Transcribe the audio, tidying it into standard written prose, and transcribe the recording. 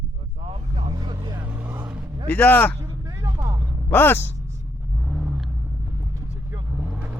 Sağ olunca atıyor diye. Bir daha. Değil ama. Bas. Çekiyorum.